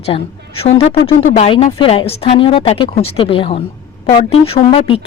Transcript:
যান। সন্ধ্যা পর্যন্ত বাড়ি না ফেরায় স্থানীয়রা তাকে খুঁজতে বের হন। পরদিন সোমবার।